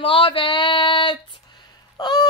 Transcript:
Love it. Oh.